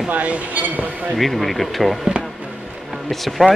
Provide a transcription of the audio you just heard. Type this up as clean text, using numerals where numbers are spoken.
Really, really good tour. It's surprising.